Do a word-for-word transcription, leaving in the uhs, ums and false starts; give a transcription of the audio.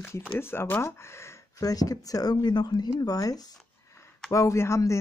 Ist, aber vielleicht gibt's ja irgendwie noch einen Hinweis. Wow, wir haben den